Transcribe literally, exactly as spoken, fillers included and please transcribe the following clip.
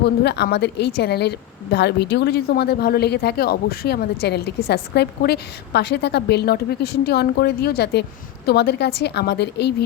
বন্ধুরা, আমাদের এই চ্যানেলের ভিডিওগুলো যদি তোমাদের ভালো লেগে থাকে, অবশ্যই আমাদের চ্যানেলটিকে সাবস্ক্রাইব করে পাশে থাকা বেল নোটিফিকেশনটি অন করে দিও, যাতে তোমাদের কাছে আমাদের এই।